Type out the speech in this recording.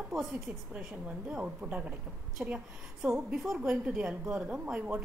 Postfix expression வந்து அவுட்புட்டாக கிடைக்கும். சரியா? So before going to the algorithm, I want.